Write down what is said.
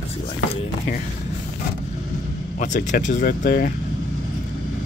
Let's see if I can get it in here. Once it catches right there.